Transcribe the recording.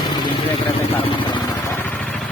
ఇంటి దగ్గర అయితే కర్మంటారు అనమాట.